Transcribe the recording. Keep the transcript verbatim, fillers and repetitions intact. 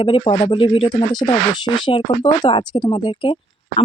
এবারে পদাবলী ভিডিও তোমাদের সাথে অবশ্যই শেয়ার করব। তো আজকে তোমাদেরকে।